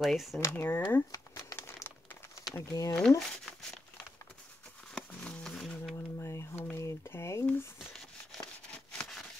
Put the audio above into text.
Lace in here again. And another one of my homemade tags.